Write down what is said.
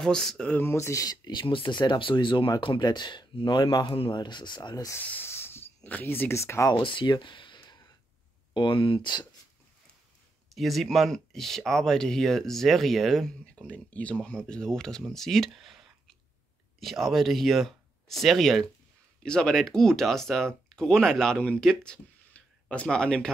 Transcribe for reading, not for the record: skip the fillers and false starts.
Ich muss das Setup sowieso mal komplett neu machen, weil das ist alles riesiges Chaos hier. Und hier sieht man, ich arbeite hier seriell. Ich komme den ISO mach mal ein bisschen hoch, dass man es sieht. Ich arbeite hier seriell. Ist aber nicht gut, da es da Corona-Entladungen gibt, was man an dem